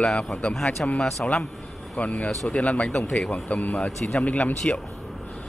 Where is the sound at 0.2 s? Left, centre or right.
Left.